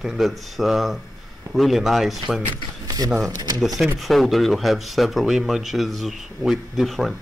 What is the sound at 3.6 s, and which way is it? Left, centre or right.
Speech, centre.